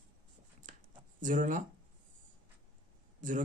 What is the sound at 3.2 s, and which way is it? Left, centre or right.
Speech, right.